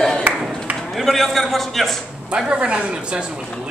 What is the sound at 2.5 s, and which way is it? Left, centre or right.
A woman's voice, right.